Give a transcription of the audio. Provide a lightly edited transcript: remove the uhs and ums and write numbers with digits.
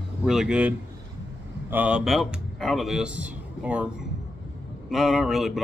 Really good. About out of this, or no, not really, but